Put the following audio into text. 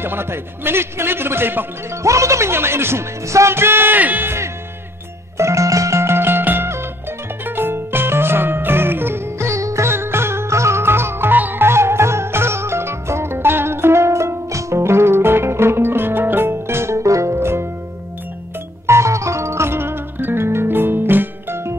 Jamana ta ye, mais ni tiɲɛna, i doni bɛ da i ba kun. Hɔrɔnmuso min ɲɛna, i ni su. Sanpi. Sanpi.